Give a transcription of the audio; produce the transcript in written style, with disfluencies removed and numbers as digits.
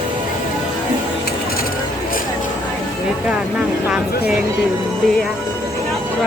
นี่ก็นั่งฟังเพลงดื่มเบียร์